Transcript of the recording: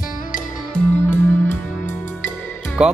Có.